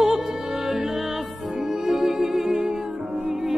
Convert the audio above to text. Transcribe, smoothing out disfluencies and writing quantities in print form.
La vie.